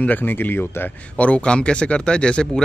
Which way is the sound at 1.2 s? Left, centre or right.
Left.